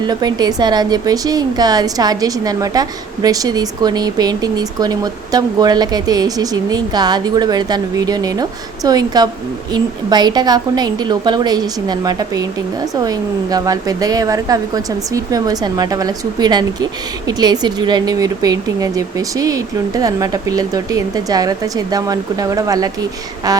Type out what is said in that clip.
Yellow paint వేసారా అని చెప్పేసి ఇంకా అది స్టార్ట్ చేసింది అనమాట. బ్రష్ తీసుకొని పెయింటింగ్ తీసుకొని మొత్తం గోడలకైతే వేసేసింది. ఇంకా అది కూడా పెడతాను వీడియో నేను. సో ఇంకా బయట కాకుండా ఇంటి లోపల కూడా వేసేసింది అనమాట పెయింటింగ్. సో ఇంకా వాళ్ళు పెద్దగా అయ్యే వరకు అవి కొంచెం స్వీట్ మెమరీస్ అనమాట వాళ్ళకి చూపించడానికి. ఇట్లా వేసిరు చూడండి మీరు పెయింటింగ్ అని చెప్పేసి ఇట్లుంటుంది అనమాట. పిల్లలతోటి ఎంత జాగ్రత్త చేద్దాం అనుకున్నా కూడా వాళ్ళకి.